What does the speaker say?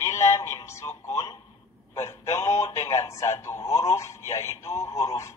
Bila mim sukun bertemu dengan satu huruf, yaitu huruf